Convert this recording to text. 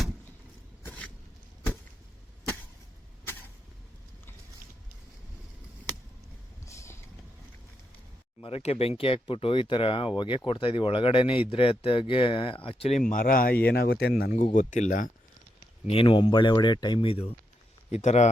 ಮರಕ್ಕೆ ಬೆಂಕಿ ಹಾಕ್ಬಿಟ್ಟು ಈ ಥರ ಹೊಗೆ ಕೊಡ್ತಾಯಿದ್ದೀವಿ. ಒಳಗಡೆನೇ ಇದ್ದರೆ ಅತ್ತಾಗೆ ಆ್ಯಕ್ಚುಲಿ ಮರ ಏನಾಗುತ್ತೆ ಅಂತ ನನಗೂ ಗೊತ್ತಿಲ್ಲ. ನೀನು ಒಂಬಳೆ ಹೊಡೆಯೋ ಟೈಮ್ ಇದು. ಈ ಥರ.